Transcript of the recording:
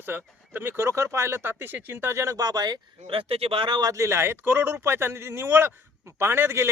तर मी खरोखर पाहिलं तर अतिशय चिंताजनक बाब आहे. रस्त्याचे 12 वाजलेले आहेत, करोडो रुपयाचा निधी निव्वळ पाण्यात गेले.